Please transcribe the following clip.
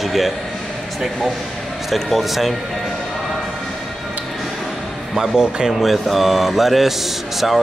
You get? Steak bowl. Steak bowl the same? My bowl came with lettuce, sour